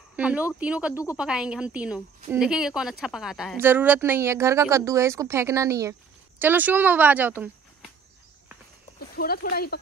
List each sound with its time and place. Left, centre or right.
0.1 s a woman's voice: centre
9.1 s speech: left